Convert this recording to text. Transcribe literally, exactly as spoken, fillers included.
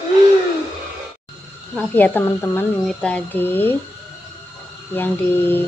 Maaf ya teman-teman, ini tadi yang di.